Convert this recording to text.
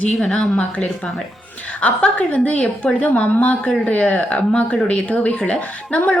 ஜீவனா அம்மாக்கள் இருப்பாங்க. அப்பாக்கள் வந்து எப்பொழுதும் அம்மாக்களுடைய தேவைகளை நம்மளோட.